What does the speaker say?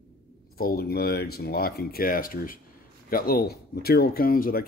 Folding legs and locking casters. Got little material cones that I